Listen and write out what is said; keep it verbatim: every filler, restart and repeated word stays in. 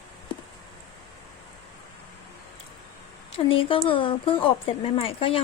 อันนี้ก็คือเพิ่งอบเสร็จใหม่ๆก็ยัง